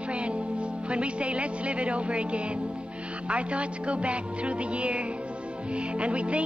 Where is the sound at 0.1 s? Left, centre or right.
Right.